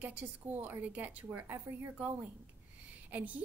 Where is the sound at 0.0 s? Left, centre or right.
Right.